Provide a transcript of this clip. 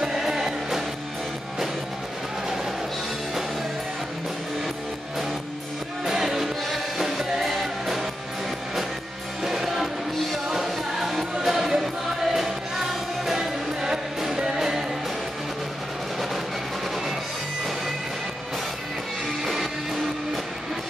Band. We're an American band. We're from a New York town. We'll love your party down. We're an American band.